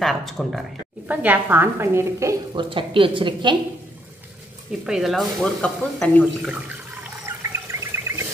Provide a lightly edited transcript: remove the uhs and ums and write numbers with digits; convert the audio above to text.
அரைச்சி கொண்டு வரேன். இப்போ கேஸ் ஆன் பண்ணியிருக்கேன். ஒரு சட்டி வச்சுருக்கேன். இப்போ இதில் ஒரு கப்பு தண்ணி ஊற்றிக்கிறோம்.